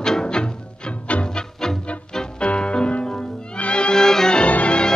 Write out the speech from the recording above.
(no speech)